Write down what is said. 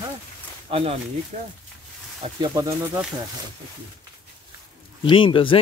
A nanica, aqui a banana da terra, essa aqui. Lindas, hein?